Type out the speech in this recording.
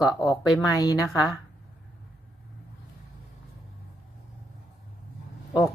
ก็ออกไปใหม่นะคะ ออก